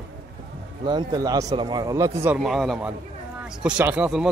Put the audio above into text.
لا انت اللي عسل معانا والله، تظهر معانا يا معلم. خش على قناة.